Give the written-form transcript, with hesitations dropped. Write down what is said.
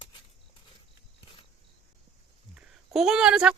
고구마를 자꾸.